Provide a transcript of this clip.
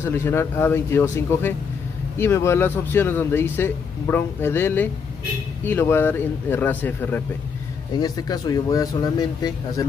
Seleccionar A22 5G y me voy a las opciones donde dice Brown EDL y lo voy a dar en Erase FRP. En este caso yo voy a solamente hacer